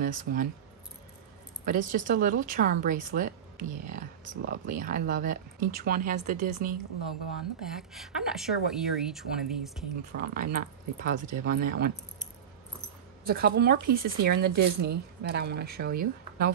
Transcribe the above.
This one. But it's just a little charm bracelet. Yeah, it's lovely. I love it. Each one has the Disney logo on the back. I'm not sure what year each one of these came from. I'm not really positive on that one. There's a couple more pieces here in the Disney that I want to show you. No.